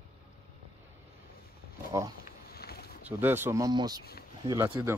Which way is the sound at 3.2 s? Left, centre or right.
Centre.